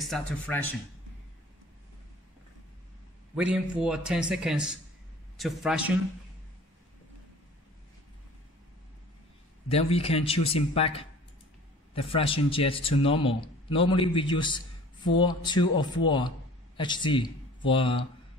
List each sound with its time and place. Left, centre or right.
0.0 s speech: centre
3.3 s speech: centre
9.7 s a man's voice: centre